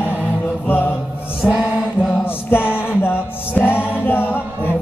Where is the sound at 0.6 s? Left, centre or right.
Left.